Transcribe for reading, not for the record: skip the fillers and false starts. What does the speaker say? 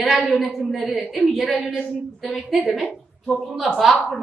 Yerel yönetimleri, değil mi? Yerel yönetim demek ne demek? Toplumla bağ kurmak.